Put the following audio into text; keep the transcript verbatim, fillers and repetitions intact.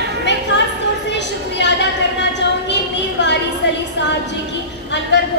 मैं खास तौर से शुक्रिया अदा करना चाहूँगी मीर वारिस अली साहब जी की, अनवर।